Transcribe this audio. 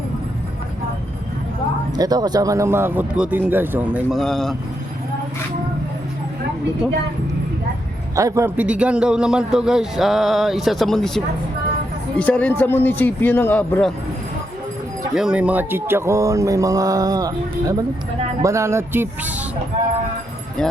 Ito kasama ng mga kutkutin, guys. Oh, may mga ito. Ay, from Pidigan daw naman to, guys. Isa rin sa munisipyo ng Abra. Yan, may mga chichakon, may mga ano ba to? Banana chips.